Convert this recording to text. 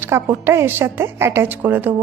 কাপড়টা এর সাথে অ্যাটাচ করে দেবো।